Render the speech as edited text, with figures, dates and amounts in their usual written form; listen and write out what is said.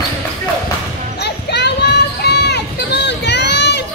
Let's go, Wildcats! Come on, guys!